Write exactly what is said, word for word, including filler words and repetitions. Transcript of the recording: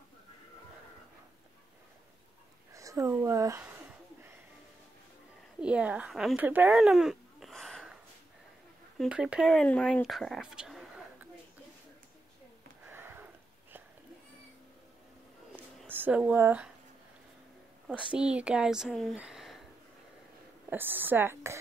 So, uh, yeah, I'm preparing, I'm, I'm preparing Minecraft. So, uh, I'll see you guys in a sec.